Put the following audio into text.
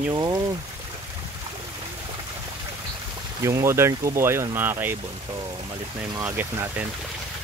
Yung modern kubo, ayun mga kaibon. So umalis na yung mga guest natin.